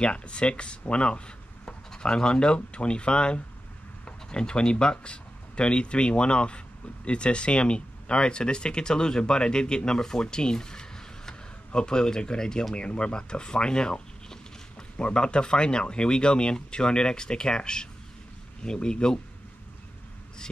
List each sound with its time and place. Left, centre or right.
0.0 s speech: left